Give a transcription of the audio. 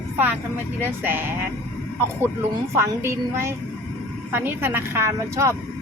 ฝากกันมาทีละแสน เอาขุดหลุมฝังดินไว้ ตอนนี้ธนาคารมันชอบ